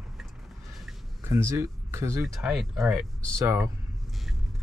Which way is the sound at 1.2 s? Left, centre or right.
Right.